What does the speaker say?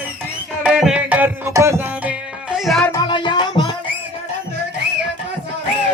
தீர்க்க வேணும் கருப்பசாமி. செய்தார் மலையா மலை கடந்து கருப்பசாமி.